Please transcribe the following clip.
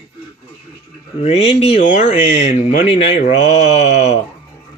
Randy Orton, Monday Night Raw.